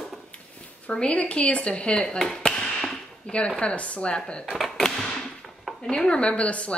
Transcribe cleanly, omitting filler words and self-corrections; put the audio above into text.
For me, the key is to hit it like, you gotta kind of slap it. I didn't even remember the slap.